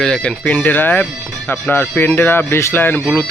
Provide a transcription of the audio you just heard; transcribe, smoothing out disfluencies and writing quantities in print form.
দেখেন পেনড্রাইভ, আপনার pen drive, dish line, Bluetooth.